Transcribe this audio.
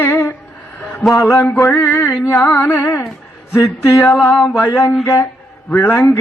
வலங்கொள் ஞான சித்தியலாம் வயங்க விளங்கு.